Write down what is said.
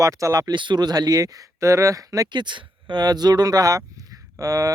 वाटचाल आपली सुरू झाली आहे. तर नक्कीच जोडून राहा.